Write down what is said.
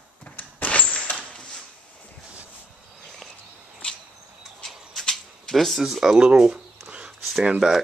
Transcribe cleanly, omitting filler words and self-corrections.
This is a little stand back.